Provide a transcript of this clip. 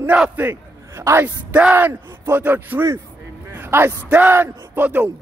Nothing. I stand for the truth. I stand for the